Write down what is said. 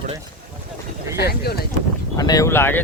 આપણે અને એવું લાગે.